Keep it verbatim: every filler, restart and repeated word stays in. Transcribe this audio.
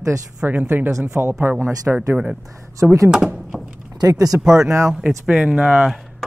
This friggin' thing doesn't fall apart when I start doing it. So we can take this apart now. It's been uh,